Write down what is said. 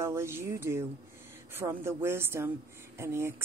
As you do from the wisdom and the